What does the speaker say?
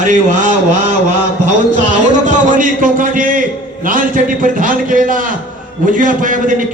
अरे वा वा वा, भाऊंचा आवडता वनी कोकाटे, लाल चड्डी परिधान केलेला, उजव्या पायामध्ये.